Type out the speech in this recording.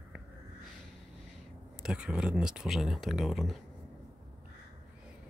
Takie wredne stworzenia te gawrony.